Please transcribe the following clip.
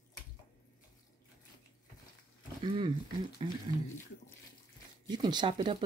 You can chop it up a